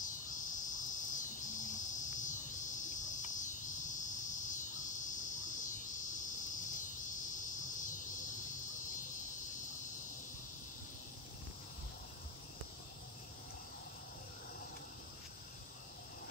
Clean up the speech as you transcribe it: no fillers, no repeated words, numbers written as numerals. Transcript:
(no speech)